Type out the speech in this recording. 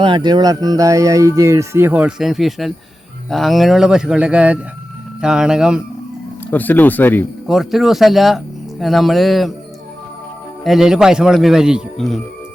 നാട്ടിൽ വളർത്തുന്നതായ ഈ jersey, Holstein ഫീഷൽ അങ്ങനെയുള്ള പശുക്കളുടെയൊക്കെ ചാണകം കുറച്ച് ലൂസായിരിക്കും. കുറച്ച് ലൂസല്ല, നമ്മൾ ഇലയിൽ പായസം വിളമ്പി വരിക്കും.